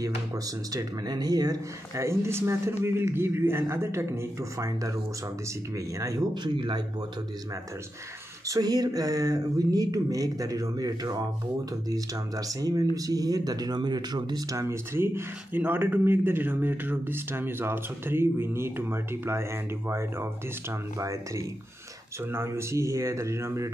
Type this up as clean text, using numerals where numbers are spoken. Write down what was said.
Given question statement. And here in this method we will give you another technique to find the roots of this equation. I hope so you like both of these methods. So here we need to make the denominator of both of these terms are same, and you see here the denominator of this term is 3. In order to make the denominator of this term is also 3, we need to multiply and divide of this term by 3. So now you see here the denominator